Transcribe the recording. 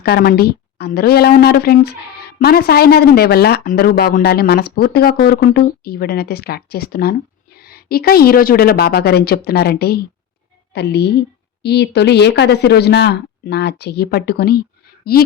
నమస్కారం అండి. అందరూ ఎలా ఉన్నారు ఫ్రెండ్స్? మన సాయినాథుని దయవల్ల అందరూ బాగుండాలని మనస్ఫూర్తిగా కోరుకుంటూ ఈ వీడియోనైతే స్టార్ట్ చేస్తున్నాను. ఇక ఈ రోజు వీడియోలో బాబాగారు ఏం చెప్తున్నారంటే, తల్లి, ఈ తొలి ఏకాదశి రోజున నా చెయ్యి పట్టుకుని ఈ